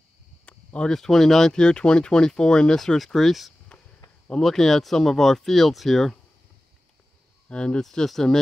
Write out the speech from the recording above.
August 29th here, 2024 in Nisyrus, Greece. I'm looking at some of our fields here, and it's just an